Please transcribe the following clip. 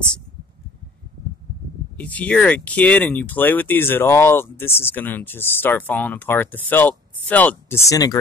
If you're a kid and you play with these at all, this is going to just start falling apart. The felt disintegrates.